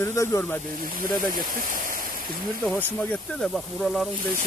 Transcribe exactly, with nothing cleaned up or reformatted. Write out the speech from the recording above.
İzmir'i de görmedim. İzmir'e de gittik. İzmir'de hoşuma gitti de bak buraların değişik.